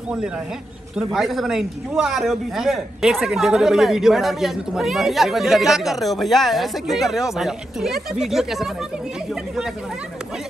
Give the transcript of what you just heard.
Phone ले रहा है, तूने वीडियो कैसे बनाई इनकी? क्यों आ रहे हो बीच में? एक सेकंड, देखो देखो ये वीडियो बना रखी है इसने तुम्हारी। भैया, एक बार दिखा, दिखा, क्या कर रहे हो भैया, ऐसे क्यों कर रहे हो भैया? वीडियो कैसे बनाई तुमने? वीडियो कैसे बनाई तुमने?